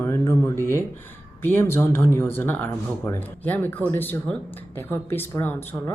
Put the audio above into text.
নৰেন্দ্ৰ মোদীয়ে PM Jan Dhan Yojana আৰম্ভ কৰে। ইয়াৰ মুখ্য উদ্দেশ্য হ'ল দেশৰ পিছপৰা অঞ্চলৰ।